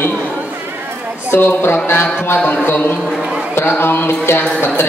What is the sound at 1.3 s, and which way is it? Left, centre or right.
Speech, left.